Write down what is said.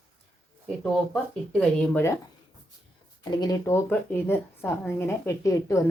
ഈ ടോപ്പ് ഇട്ട് കഴിയുമ്പോൾ, അല്ലെങ്കിൽ ഈ ടോപ്പ് ഇത് ഇങ്ങനെ വെട്ടിയിട്ട് വന്ന്.